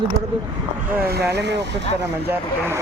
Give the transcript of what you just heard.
ಮ್ಯಾಲೆ ಮೇಲೆ ಹೋಗ್ತಿರ್ತಾರೆ ಮಂಜಾರ.